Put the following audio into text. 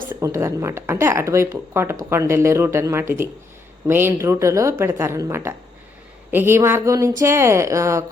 ఉంటుంది అనమాట. అంటే అటువైపు కోటప్పకొండ వెళ్ళే రూట్ అనమాట. ఇది మెయిన్ రూటులో పెడతారనమాట. ఇక ఈ మార్గం నుంచే.